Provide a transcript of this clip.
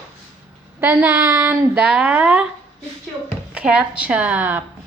Tanan, the ketchup.